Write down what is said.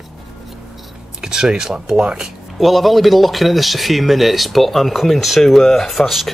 You can see it's like black. Well, I've only been looking at this a few minutes, but I'm coming to a fast